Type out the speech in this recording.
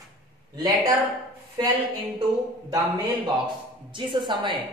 Letter fell into the mail box, जिस समय।